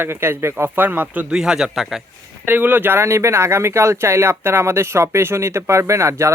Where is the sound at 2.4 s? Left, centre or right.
Right.